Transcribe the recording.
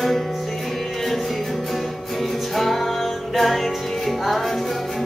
เสียที มีทางใดที่อาจทำ